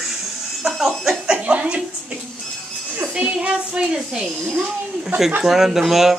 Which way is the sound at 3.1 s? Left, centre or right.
Centre.